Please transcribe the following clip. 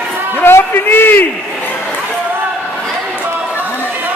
Get off your knees.